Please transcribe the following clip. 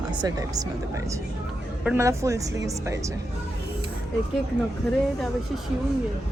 असं टाईप्समध्ये पाहिजे, पण मला फुल स्लीव्स पाहिजे. एक एक नखरे, त्यापेक्षा शिवून घे.